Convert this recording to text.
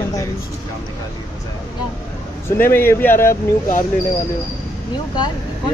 सुनने में ये भी आ रहा है आप न्यू कार लेने वाले हो। New car?